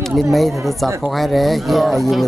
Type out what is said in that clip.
Limei thāda zāphok haira, hi ayina